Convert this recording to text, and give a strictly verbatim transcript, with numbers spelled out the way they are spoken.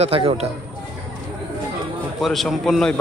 থাকে ওটা উপরে সম্পূর্ণ।